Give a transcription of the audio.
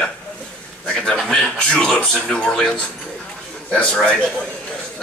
I got the mint juleps in New Orleans. That's right.